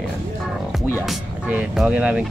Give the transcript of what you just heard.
Ayan. So, kuya. Kasi tawagin namin.